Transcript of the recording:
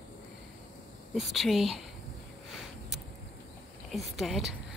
This tree is dead.